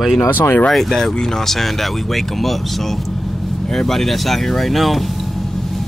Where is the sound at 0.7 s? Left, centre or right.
Centre.